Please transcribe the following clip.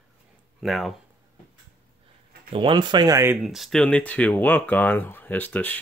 Now, the one thing I still need to work on is the